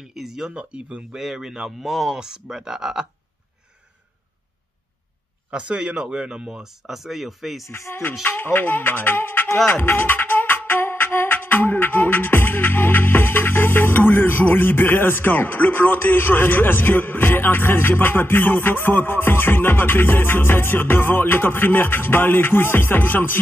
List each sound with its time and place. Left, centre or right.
0.0 s speech: centre
5.5 s speech: right; by 7.7 s centre
7.7 s music: left